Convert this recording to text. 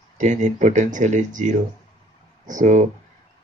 Change in potential is 0. So